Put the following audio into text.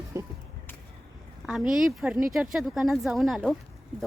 आम्ही फर्निचरच्या दुकानात जाऊन आलो.